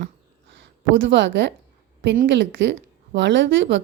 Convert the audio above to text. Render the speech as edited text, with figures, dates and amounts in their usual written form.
பொதுவாக பெண்களுக்கு வலது.